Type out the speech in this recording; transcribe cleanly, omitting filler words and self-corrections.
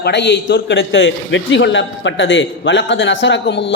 படையை தோற்கடித்து வெற்றி கொள்ளப்பட்டது. வலக்கது நசரக்கும்.